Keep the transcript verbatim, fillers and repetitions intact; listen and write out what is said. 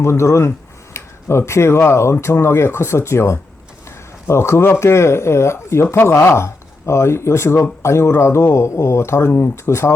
분들은 어, 피해가 엄청나게 컸었지요. 어, 그 밖에 여파가 어, 요식업 아니고라도 어, 다른 그 사업.